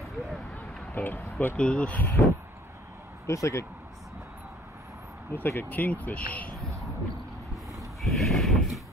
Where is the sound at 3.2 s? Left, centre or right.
Left.